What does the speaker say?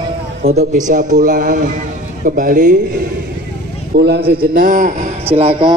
Untuk bisa pulang kembali, pulang sejenak, silakan.